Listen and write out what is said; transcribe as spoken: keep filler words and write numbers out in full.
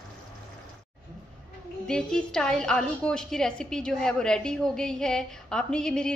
देसी स्टाइल आलू गोश्त की रेसिपी जो है वो रेडी हो गई है। आपने ये मेरी।